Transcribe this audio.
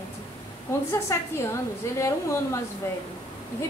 Com 17 anos, ele era um ano mais velho e